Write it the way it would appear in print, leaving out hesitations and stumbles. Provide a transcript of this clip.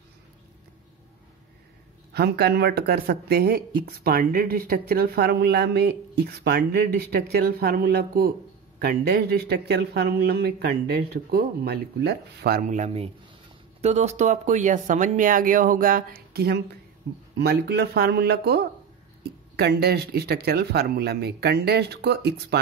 हम कन्वर्ट कर सकते हैं expanded structural formula में, expanded structural formula को condensed structural formula में, कंडेंस्ड को मॉलिक्यूलर फार्मूला में। तो दोस्तों आपको यह समझ में आ गया होगा कि हम मॉलिक्यूलर फार्मूला को condensed structural formula में, कंडेंस्ड को एक्सपांडेड।